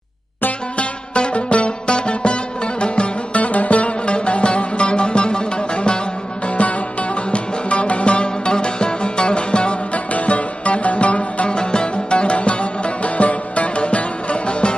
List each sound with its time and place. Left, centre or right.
0.8 s music: left
3.3 s music: left
7.3 s music: left
9.9 s music: left
11.4 s music: left